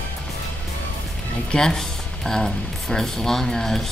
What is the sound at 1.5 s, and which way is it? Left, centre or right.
Speech, centre.